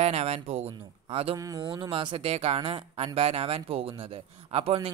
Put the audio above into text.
ആവാൻ പോകുന്നു. അതും 3 മാസത്തേക്കാണ് അൺബാൻ ആവാൻ പോകുന്നത്. അപ്പോൾ.